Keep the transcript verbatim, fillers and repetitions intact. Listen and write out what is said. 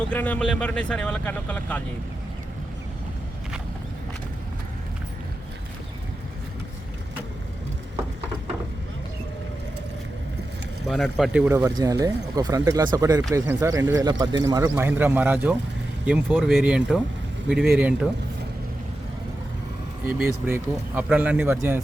ముగ్గురు number number ఉన్నాయి sir. ఎవరికన్నా ఒకళ్ళకి కాల్ చేయండి. బానట్ పట్టి కూడా ఒరిజినలే. ఒక ఫ్రంట్ గ్లాస్ ఒకటే రిప్లేస్ అయింది సార్. రెండు వేల పద్దెనిమిది model Mahindra Marazzo M four variant, mid variant, A B S brake, అప్రాన్లు అన్ని ఒరిజినల్.